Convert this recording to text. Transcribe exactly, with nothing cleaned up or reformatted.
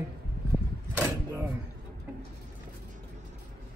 And uh,